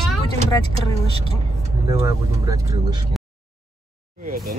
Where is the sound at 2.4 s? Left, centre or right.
Centre.